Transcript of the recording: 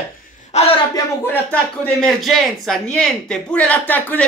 Allora abbiamo quell'attacco d'emergenza, niente, pure l'attacco.